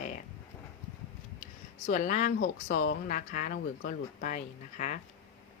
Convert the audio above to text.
8 ส่วนล่าง 62 นะคะน้องหวึงก็หลุดไปนะคะ